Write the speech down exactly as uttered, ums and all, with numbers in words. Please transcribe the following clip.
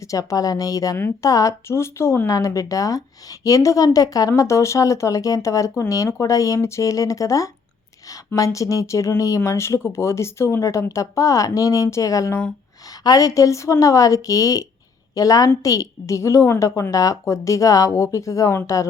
చెప్పాలని ఇదంతా చూస్తూ ఉన్నాను బిడ్డ. ఎందుకంటే కర్మ దోషాలు తొలగేంత వరకు నేను కూడా ఏమి చేయలేను కదా. మంచిని చెడుని ఈ మనుషులకు బోధిస్తూ ఉండటం తప్ప నేనేం చేయగలను? అది తెలుసుకున్న వారికి ఎలాంటి దిగులు ఉండకుండా కొద్దిగా ఓపికగా ఉంటారు.